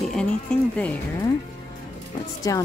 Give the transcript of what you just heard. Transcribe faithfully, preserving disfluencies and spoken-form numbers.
Anything there? What's down?